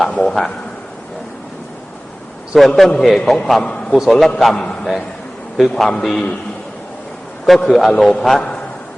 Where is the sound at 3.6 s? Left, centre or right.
Centre.